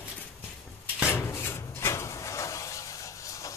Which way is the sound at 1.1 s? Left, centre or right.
Left.